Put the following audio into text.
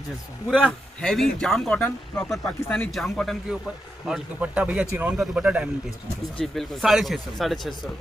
पूरा हैवी जाम cotton, proper Pakistani जाम cotton के ऊपर, और दुपट्टा भैया चिनौन का दुपट्टा डायमंड पेस्टिंग। जी बिल्कुल। 650। 650।